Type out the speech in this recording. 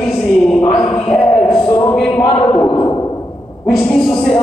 Raising, IVF, surrogate motherhood, which means to say.